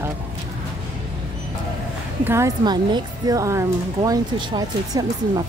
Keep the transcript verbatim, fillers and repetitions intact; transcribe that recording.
Guys, my next deal I'm going to try to attempt, this is my